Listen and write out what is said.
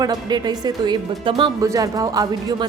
પણ અપડેટ હશે તો એ તમામ બજાર ભાવ આ વિડીયોમાં.